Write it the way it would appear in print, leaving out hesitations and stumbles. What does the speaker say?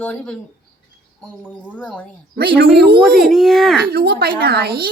โยนี่เป็นมึงรู้เรื่องวะเนี่ย ไม่รู้ ไม่รู้สิเนี่ย ไม่รู้ว่าไปไหน